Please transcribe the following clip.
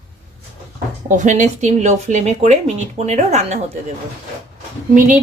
ওভেনে স্টিম লো ফ্লেমে করে মিনিট 15 রান্না হতে দেব। মিনিট।